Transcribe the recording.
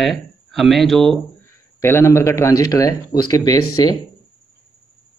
हमें जो पहला नंबर का ट्रांजिस्टर है उसके बेस से।